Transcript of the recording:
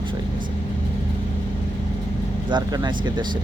হয়ে গেছে। যার কারণে আজকে দেশের।